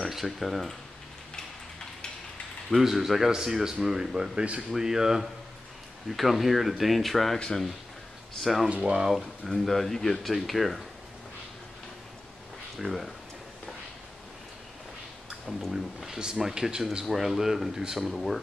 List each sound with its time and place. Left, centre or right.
0.1 s speech: centre
2.7 s speech: centre
3.3 s speech: centre
4.4 s speech: right
4.6 s speech: centre
6.0 s speech: centre
8.4 s speech: centre
8.6 s speech: right
9.1 s speech: centre
12.7 s speech: centre
15.5 s speech: centre
16.1 s speech: centre